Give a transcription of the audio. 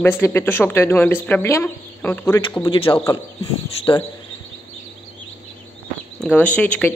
Если петушок, то я думаю, без проблем. А вот курочку будет жалко, что голошеечкой.